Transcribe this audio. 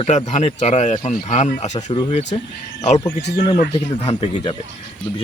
ওটা ধানের চারায় এখন ধান আসা শুরু হয়েছে, অল্প কিছুদিনের মধ্যে কিন্তু ধান পেকে যাবে।